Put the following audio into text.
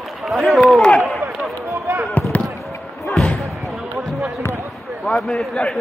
Let's go. 5 minutes left.